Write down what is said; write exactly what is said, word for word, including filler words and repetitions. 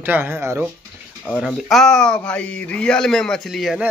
उठा है आरो और हम भी आ भाई रियल में मछली है ना।